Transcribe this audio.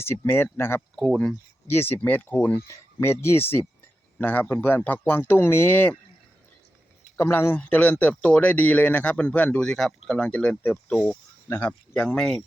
20 เมตรนะครับ คูณ 20 เมตร คูณเมตร 20นะครับเพื่อนๆผักกวางตุ้งนี้ กำลังเจริญเติบโตได้ดีเลยนะครับเพื่อนๆดูสิครับกำลังเจริญเติบโตนะครับ ยังไม่